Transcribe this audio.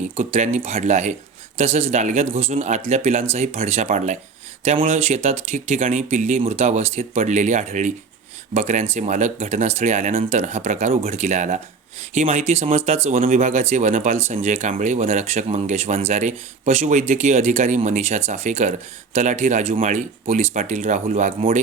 कुत्र्यांनी फाडलं आहे. तसंच डालग्यात घुसून आतल्या पिलांचाही फडशा पाडलाय. त्यामुळं शेतात ठिकठिकाणी पिल्ली मृतावस्थेत पडलेली आढळली. बकऱ्यांचे मालक घटनास्थळी आल्यानंतर हा प्रकार उघडकीला आला. ही माहिती समजताच वनविभागाचे वनपाल संजय कांबळे, वनरक्षक मंगेश वंजारे, पशुवैद्यकीय अधिकारी मनीषा चाफेकर, तलाठी राजू माळी, पोलीस पाटील राहुल वाघमोडे.